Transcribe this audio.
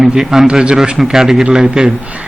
అన్ reservation కేటగిరీలో అయితే